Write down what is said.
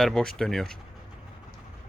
Boş dönüyor.